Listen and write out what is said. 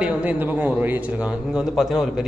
வந்து இந்த பக்கம் ஒரு வழி வச்சுருக்காங்க. இங்கே வந்து பார்த்தீங்கன்னா ஒரு பெரிய.